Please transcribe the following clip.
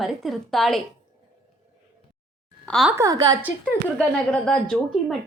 ಮರೆತಿರುತ್ತಾಳೆ. ಆಗಾಗ ಚಿತ್ರದುರ್ಗ ನಗರದ ಜೋಗಿಮಟ್ಟಿ.